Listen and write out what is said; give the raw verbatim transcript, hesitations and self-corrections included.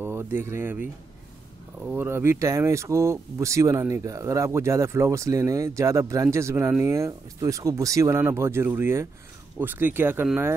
और देख रहे हैं अभी, और अभी टाइम है इसको बुशी बनाने का। अगर आपको ज़्यादा फ्लावर्स लेने हैं, ज़्यादा ब्रांचेस बनानी है, तो इसको बुशी बनाना बहुत ज़रूरी है। उसके लिए क्या करना है।